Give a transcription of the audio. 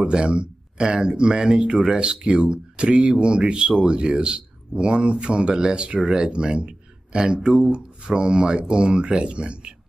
Them and managed to rescue 3 wounded soldiers, one from the Leicester Regiment and 2 from my own regiment.